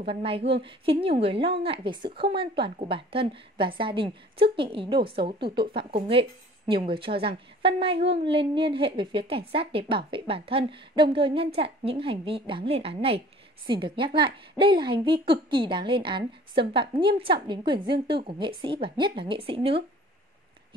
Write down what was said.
Văn Mai Hương khiến nhiều người lo ngại về sự không an toàn của bản thân và gia đình trước những ý đồ xấu từ tội phạm công nghệ. Nhiều người cho rằng Văn Mai Hương nên liên hệ với phía cảnh sát để bảo vệ bản thân, đồng thời ngăn chặn những hành vi đáng lên án này. Xin được nhắc lại, đây là hành vi cực kỳ đáng lên án, xâm phạm nghiêm trọng đến quyền riêng tư của nghệ sĩ và nhất là nghệ sĩ nữ.